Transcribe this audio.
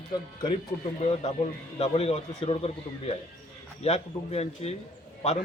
गरीब कुटुंब दाभोळी गावातलं शिरोडकर कुटुंबीय आहे. या कुटुंबियांची.